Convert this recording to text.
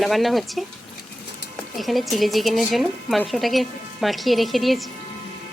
রান্নাবান্না হচ্ছে। এখানে চিলি চিকেনের জন্য মাংসটাকে মাখিয়ে রেখে দিয়েছি।